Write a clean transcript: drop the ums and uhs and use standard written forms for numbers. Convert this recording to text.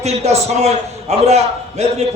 3টার সময় আমরা মেদিনীপুর।